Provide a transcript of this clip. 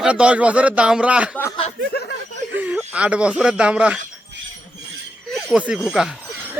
10 বছরের দামরা, 8 বছরের দামরা, কচি খোকা।